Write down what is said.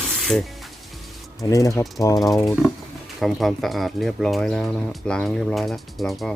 โอเค อันนี้นะครับพอเรา ทำความสะอาดเรียบร้อยแล้วนะครับล้างเรียบร้อยแล้วเราก็